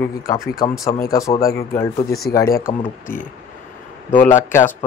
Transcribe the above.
क्योंकि काफ़ी कम समय का सौदा है, क्योंकि अल्टो जैसी गाड़ियाँ कम रुकती है। 2 लाख के आसपास।